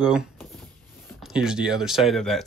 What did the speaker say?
Here's the other side of that.